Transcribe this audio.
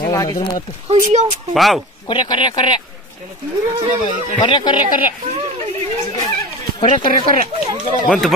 Wow. ಕೊರ್ರೆ ಕೊರ್ರೆ ಕೊರ್ರೆ ಕೊರ್ರೆ ಕೊರ್ರೆ ಕೊರ್ರೆ ಕೊರ್ರೆ ಕೊರ್ರೆ ಕೊರ್ರೆ. ಬಂತು.